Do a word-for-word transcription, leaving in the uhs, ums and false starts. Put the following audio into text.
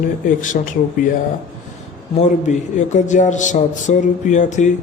એકસઠ રૂપિયા. મોરબી એક હજાર સાતસો રૂપિયાથી.